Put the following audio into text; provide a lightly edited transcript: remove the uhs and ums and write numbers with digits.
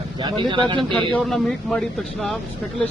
ಮಲ್ಲಿಕಾರ್ಜುನ್ ಖರ್ಗೆ ಅವ್ರನ್ನ ಮೀಟ್ ಮಾಡಿದ ತಕ್ಷಣ ಸ್ಪೆಕ್ಯುಲೇಷನ್.